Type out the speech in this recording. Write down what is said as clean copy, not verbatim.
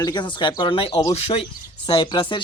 চ্যানেলটিকে সাবস্ক্রাইব করেন নাই, অবশ্যই সাইপ্রাসের।